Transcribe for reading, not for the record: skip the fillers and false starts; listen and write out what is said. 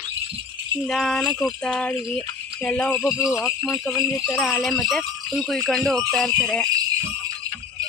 ನಿಧಾನಕ್ಕೆ ಹೋಗ್ತಾ ಇದೀವಿ. ಎಲ್ಲ ಒಬ್ಬೊಬ್ರು ವಾಕ್ ಮಾಡ್ಕೊ ಬಂದಿರ್ತಾರೆ ಅಲ್ಲೇ, ಮತ್ತೆ ಫುಲ್ ಕುಯ್ಕೊಂಡು ಹೋಗ್ತಾ ಇರ್ತಾರೆ.